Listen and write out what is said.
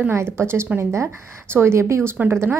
நான் இது பர்ச்சேஸ் பண்ணியிருந்தேன். ஸோ இது எப்படி யூஸ் பண்ணுறதுனா,